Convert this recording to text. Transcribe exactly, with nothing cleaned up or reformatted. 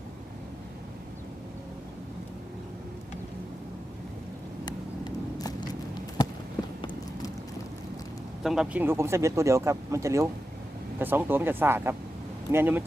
สำหรับคิงดูผมใช้เบ็ดตัวเดียวครับมันจะเลี้ยว แต่สองตัวมันจะซ่าครับเมียนอยู่มัน